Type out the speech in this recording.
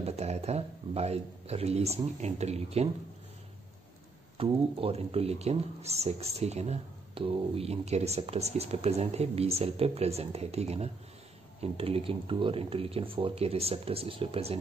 बताया था, bye releasing interleukin 2 और इंटरल्यूकिन 6, ठीक है ना। तो इनके रिसेप्टर्स किस पे प्रेजेंट है, बी सेल पे प्रेजेंट है, ठीक है ना। इंटरल्यूकिन 2 और इंटरल्यूकिन 4 के रिसेप्टर्स इस पे प्रेजेंट।